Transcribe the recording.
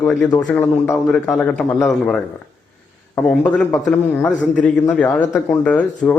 വലിയ ദോഷങ്ങളൊന്നും ഉണ്ടാകുന്നൊരു കാലഘട്ടമല്ല അതെന്ന് പറയുന്നത്. അപ്പോൾ 9ലും 10ലും മാറി സഞ്ചരിക്കുന്ന വ്യാഴത്തെ കൊണ്ട്